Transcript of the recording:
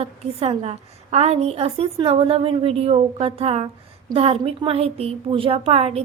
नक्की सांगा. आणि असेच नवनवीन व्हिडिओ, कथा, धार्मिक माहिती, पूजापाठ.